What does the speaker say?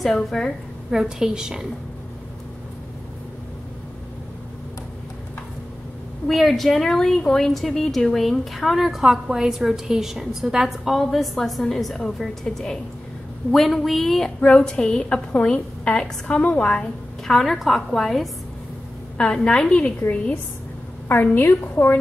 Over rotation. We are generally going to be doing counterclockwise rotation, so that's all this lesson is over today. When we rotate a point x comma y counterclockwise 90 degrees, our new